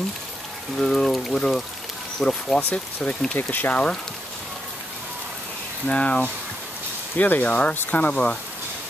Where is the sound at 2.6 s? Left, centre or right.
Left.